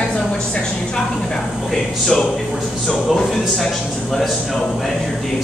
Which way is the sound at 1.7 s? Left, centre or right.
Centre.